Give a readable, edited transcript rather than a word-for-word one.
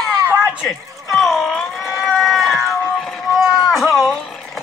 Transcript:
Watch it! Oh.